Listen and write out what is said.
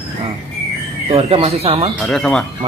Nah, itu harga masih sama? Harga sama.